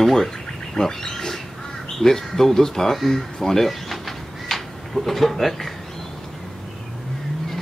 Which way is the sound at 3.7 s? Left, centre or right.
Centre.